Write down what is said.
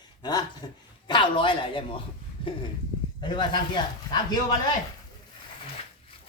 ฮะ900แหละยายหมอ ไปที่ว่าสร้างเที่ย3 คิวมาเลย